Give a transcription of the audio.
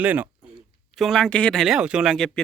เลยเนาะ ช่วงล่างแกเฮ็ดให้แล้ว ช่วงล่างแกเปลี่ยน